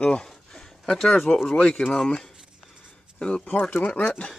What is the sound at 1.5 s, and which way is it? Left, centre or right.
Speech, left.